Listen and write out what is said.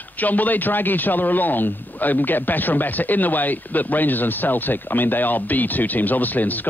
John, will they drag each other along and get better and better in the way that Rangers and Celtic, I mean, they are the two teams, obviously, in Scotland.